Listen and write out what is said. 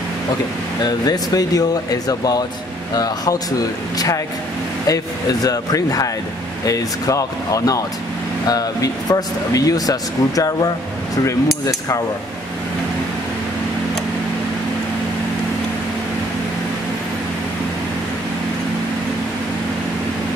Okay, this video is about how to check if the printhead is clogged or not. First, we use a screwdriver to remove this cover.